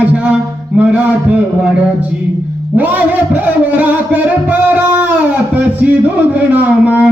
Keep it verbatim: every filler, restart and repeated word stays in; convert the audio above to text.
माझ्या मराठवाड्याची वाहे प्रवरा करपरा तशी दुधना.